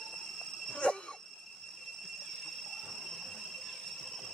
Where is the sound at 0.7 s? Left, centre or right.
Left.